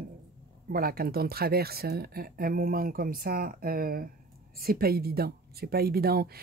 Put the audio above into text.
Voilà, quand on traverse un moment comme ça, c'est pas évident. C'est pas évident.